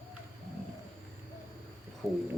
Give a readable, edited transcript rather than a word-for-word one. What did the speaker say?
โอ้โห